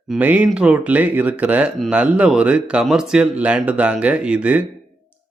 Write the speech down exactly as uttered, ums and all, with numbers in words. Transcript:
Main ரோட்ல இருக்கிற நல்ல ஒரு கமர்ஷியல் லேண்டு தாங்க இது.